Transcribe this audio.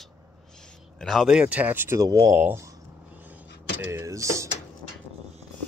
And how they attach to the wall is